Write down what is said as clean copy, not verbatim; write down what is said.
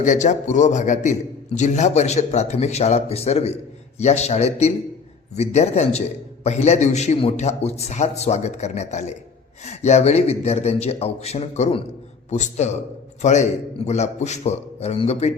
तालुक्याच्या पूर्व भागातील जिल्हा परिषद प्राथमिक शाळा पिसर्वे या शाळेतील विद्यार्थ्यांचे पहिल्या दिवशी मोठ्या उत्साहात स्वागत करण्यात आले. यावेळी विद्यार्थ्यांचे औक्षण करून पुस्तक, फळे, गुलाबपुष्प, रंगपेटी.